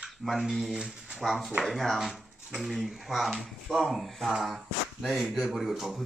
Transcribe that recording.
มันมีความสวยงาม มันมีความต้องตาได้ด้วยบริบทของพื้น